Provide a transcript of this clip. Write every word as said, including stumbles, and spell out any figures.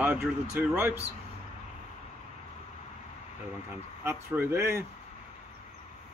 Larger of the two ropes. The other one comes up through there.